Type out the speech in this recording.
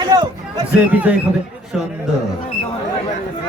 যে বিজয় হবে সুন্দর।